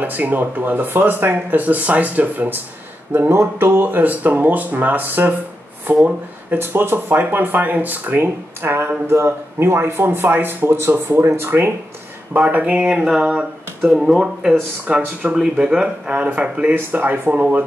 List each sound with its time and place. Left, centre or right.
0.0 s speech: right
12.4 s speech: right
12.9 s speech: centre; by 17.6 s right